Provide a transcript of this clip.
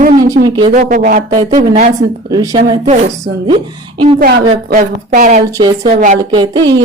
నుంచి మీకు ఏదో ఒక వార్త అయితే వినాల్సిన విషయం అయితే వస్తుంది. ఇంకా వ్యాపారాలు చేసే వాళ్ళకైతే ఈ